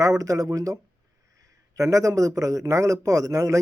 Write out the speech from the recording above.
திராவிடத்தால் விழுந்தோம். 2009 பிறகு நாங்கள் எப்போது நாங்கள்.